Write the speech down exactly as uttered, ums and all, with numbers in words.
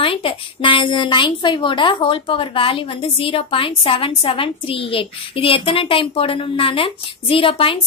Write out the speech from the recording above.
Point nine ஃபைவோட whole power value வந்து zero point seven seven three eight. இது எத்தனை time போடணும்? நான் ஜீரோ பாயிண்ட்.